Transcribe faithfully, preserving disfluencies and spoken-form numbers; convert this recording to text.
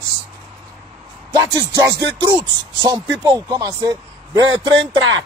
That is just the truth. Some people will come and say, the train track.